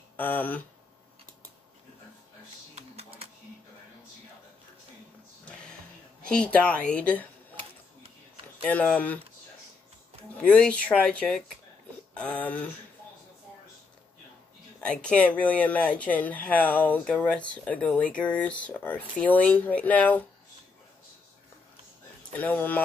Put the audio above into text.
He died, and really tragic. I can't really imagine how the rest of the Lakers are feeling right now. I know.